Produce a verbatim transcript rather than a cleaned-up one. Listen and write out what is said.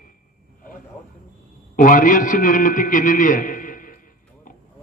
वॉरियर्सची निर्मिती केलेली आहे.